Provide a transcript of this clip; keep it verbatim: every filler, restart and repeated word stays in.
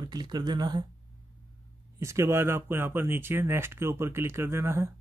Click कर देना है। इसके बाद आपको यहाँ पर नीचे नेक्स्ट के ऊपर क्लिक कर देना है।